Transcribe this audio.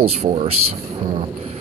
Force.